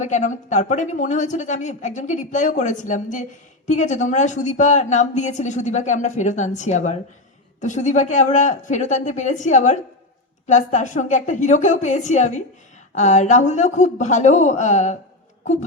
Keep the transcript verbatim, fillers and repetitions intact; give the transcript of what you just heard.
কেন আমি তারপরে আমি মনে হয়েছিল যে আমি একজনকে রিপ্লাইও করেছিলাম যে ঠিক আছে, তোমরা সুদীপা নাম দিয়েছিলে, সুদীপাকে আমরা ফেরত আনছি আবার। তো সুদীপাকে আমরা ফেরত আনতে পেরেছি আবার, প্লাস তার সঙ্গে একটা হিরোকেও পেয়েছি আমি। আর রাহুলদাও খুব ভালো, আহ, খুব।